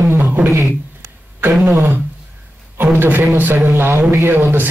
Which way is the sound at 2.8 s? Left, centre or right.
Right.